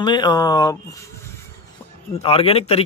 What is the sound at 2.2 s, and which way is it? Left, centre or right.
Speech, left.